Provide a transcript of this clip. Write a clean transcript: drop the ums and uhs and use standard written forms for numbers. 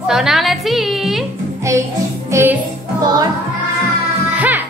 So now let's see. H is for hat.